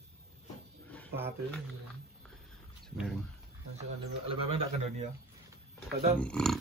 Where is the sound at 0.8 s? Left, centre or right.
Centre.